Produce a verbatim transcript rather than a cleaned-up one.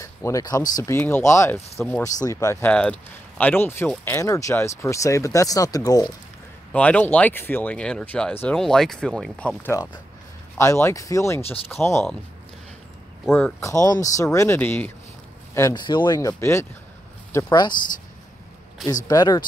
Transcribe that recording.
When it comes to being alive, the more sleep I've had. I don't feel energized per se, but that's not the goal. No, I don't like feeling energized. I don't like feeling pumped up. I like feeling just calm. Where calm serenity and feeling a bit depressed is better.